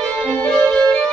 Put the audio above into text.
(no speech)